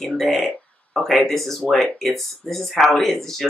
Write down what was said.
That, okay, this is how it is. It's just